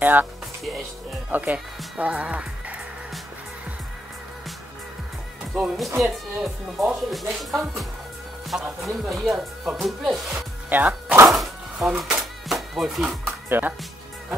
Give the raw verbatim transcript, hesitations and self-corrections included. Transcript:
Ja. Hier echt. Äh, Okay. Ah. So, wir müssen jetzt äh, für eine Baustelle Bleche kanten. Dafür nehmen wir hier Verbundblech. Ja. Von Wolfin. Ja.